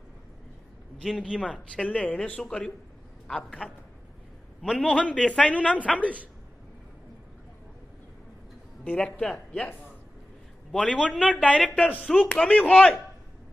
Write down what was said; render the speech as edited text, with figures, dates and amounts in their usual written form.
જિંદગીમાં. છેલ્લે એણે શું કર્યું? આપઘાત. મનમોહન દેસાઈનું નામ સાંભળ્યું છે? Director, yes, બોલિવૂડનો director. શું કમી હોય?